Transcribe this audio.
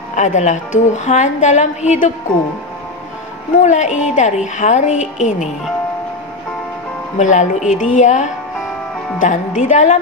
Adalah Tuhan dalam hidupku mulai dari hari ini. Melalui Dia dan di dalam.